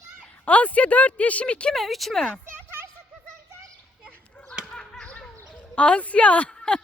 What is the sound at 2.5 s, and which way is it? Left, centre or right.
Children playing, right.